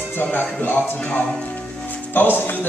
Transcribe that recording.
So I can do altar call. Those of you that